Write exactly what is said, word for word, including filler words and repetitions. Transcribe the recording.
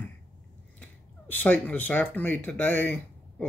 Satan is after me today.